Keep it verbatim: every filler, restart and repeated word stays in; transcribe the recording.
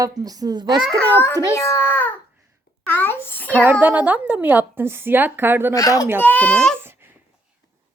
Yapmışsınız. Başka ne yaptınız? Kardan adam da mı yaptınız? Siyah kardan adam yaptınız.